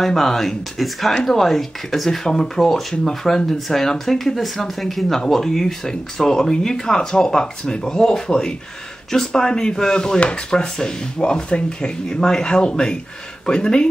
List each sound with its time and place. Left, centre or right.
0.0 s speech: centre